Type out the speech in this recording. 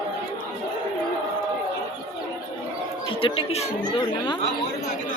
ভিতরটা কি সুন্দর না মা?